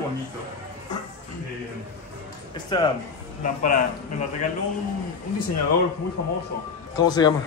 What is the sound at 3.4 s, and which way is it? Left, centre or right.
Speech, left.